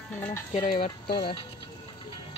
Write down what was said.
No me las quiero llevar todas.